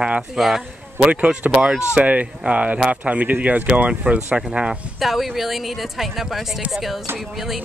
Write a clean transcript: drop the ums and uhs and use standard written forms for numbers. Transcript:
Half. Yeah. What did Coach DeBarge say at halftime to get you guys going for the second half? That we really need to tighten up our stick skills. We really